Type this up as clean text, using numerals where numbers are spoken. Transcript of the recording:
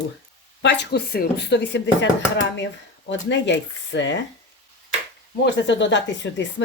Пачку сиру 180 грамів, одне яйце. Можете додати сюди.